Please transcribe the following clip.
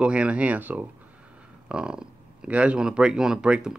Go hand in hand. So, guys, you want to break the.